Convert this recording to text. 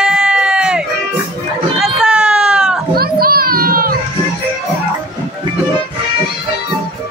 Huzzah!